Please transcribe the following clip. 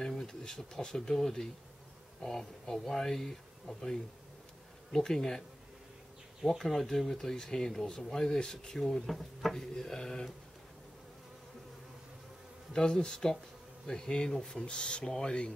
Is the possibility of a way I've been looking at what can I do with these handles. The way they're secured doesn't stop the handle from sliding.